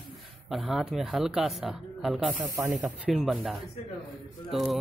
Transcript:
और हाथ में हल्का सा पानी का फिल्म बन रहा है। तो।